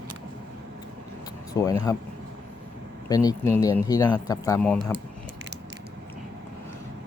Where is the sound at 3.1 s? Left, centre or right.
Centre.